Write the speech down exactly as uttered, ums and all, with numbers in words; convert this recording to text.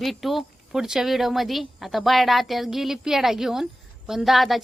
भेटू पुढच्या व्हिडिओमध्ये. आता बायडा आत्या गेली पेढा घेऊन, पण दादा.